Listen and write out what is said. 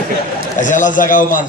कशाला जगावं.